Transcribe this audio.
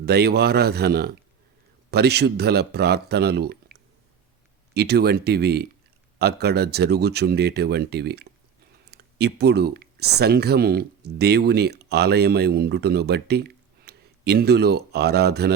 దైవారాధన, పరిశుద్ధుల ప్రార్థనలు ఇటువంటివి అక్కడ జరుగుచుండేటువంటివి. ఇప్పుడు సంఘము దేవుని ఆలయమై ఉండుటను బట్టి ఇందులో ఆరాధన.